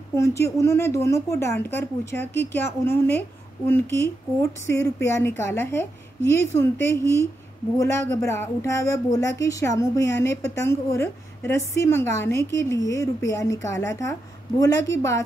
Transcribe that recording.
पहुंचे। उन्होंने दोनों को डांटकर पूछा कि क्या उन्होंने उनकी कोट से रुपया निकाला है। ये सुनते ही भोला घबरा उठा। वह बोला कि श्यामू भैया ने पतंग और रस्सी मंगाने के लिए रुपया निकाला था। भोला की बात।